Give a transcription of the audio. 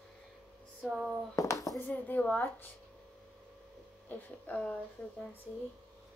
So this is the watch, if you can see.